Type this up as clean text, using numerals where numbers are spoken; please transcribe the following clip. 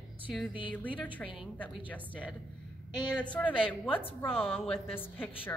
To the leader training that we just did. And it's sort of a what's wrong with this picture.